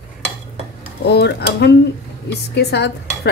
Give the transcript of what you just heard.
और अब हम इसके साथ